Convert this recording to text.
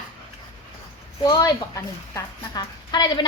โว้ยบักอันนี้กัดนะคะ ถ้าใดจะเป็น